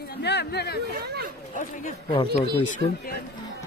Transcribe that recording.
पहरचौरको school.